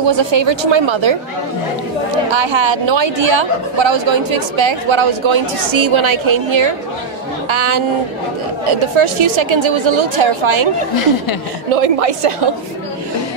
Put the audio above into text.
Was a favor to my mother. I had no idea what I was going to expect, what I was going to see when I came here. And the first few seconds, it was a little terrifying, knowing myself.